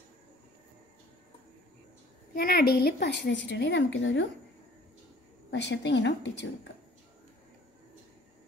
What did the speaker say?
ഞാൻ അടിയിൽ പശ വെച്ചിട്ടുണ്ടെങ്കിൽ നമുക്കിതൊരു വശത്ത് ഇങ്ങനെ ഒട്ടിച്ചു കൊടുക്കാം.